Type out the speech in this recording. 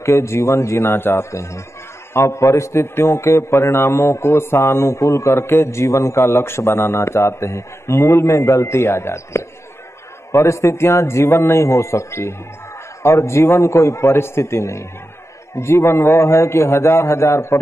के जीवन जीना चाहते हैं और परिस्थितियों के परिणामों को सानुकूल करके जीवन का लक्ष्य बनाना चाहते हैं। मूल में गलती आ जाती है। परिस्थितियां जीवन नहीं हो सकती है और जीवन कोई परिस्थिति नहीं है। जीवन वह है कि हजार हजार।